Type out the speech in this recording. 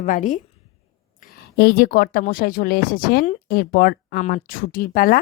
বাড়ি। এই যে কর্তামশাই চলে এসেছেন, এরপর আমার ছুটির পালা।